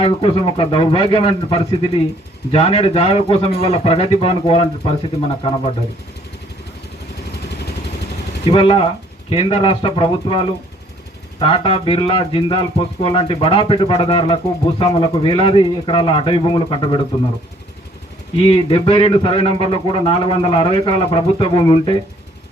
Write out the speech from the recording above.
కోసం ఒక దౌర్భాగ్యమైన పరిస్థితిని, జానేడు జాగ కోసం ఇవాళ ప్రగతి భవన్ కోవాలంటే పరిస్థితి మనకు కనబడ్డది. ఇవాళ కేంద్ర రాష్ట్ర ప్రభుత్వాలు టాటా, బిర్లా, జిందాల్, పోస్కో లాంటి బడా పెట్టుబడిదారులకు, భూస్వాములకు వేలాది ఎకరాల అటవీ భూములు కట్టబెడుతున్నారు. ఈ 72 సర్వే నంబర్లో కూడా 460 ఎకరాల ప్రభుత్వ భూమి ఉంటే